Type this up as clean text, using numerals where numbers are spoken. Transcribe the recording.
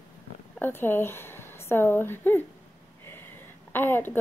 Okay, so I had to go.